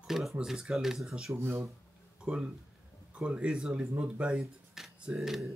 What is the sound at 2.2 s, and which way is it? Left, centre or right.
Speech, centre.